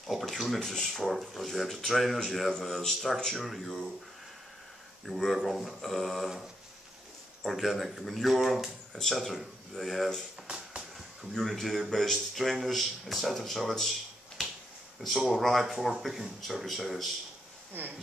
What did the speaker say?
Opportunities for, because you have the trainers, you have a structure, you work on organic manure, etc. They have community-based trainers, etc. So it's all ripe for picking, so to say. It's